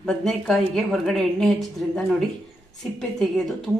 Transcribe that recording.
ಬದನೆಕಾಯಿಗೆ ಹೊರಗಡೆ ಎಣ್ಣೆ ಹಚ್ಚಿದ್ರಿಂದ ನೋಡಿ ಸಿಪ್ಪೆ ತೆಗೆಯೋದು ತುಂಬ.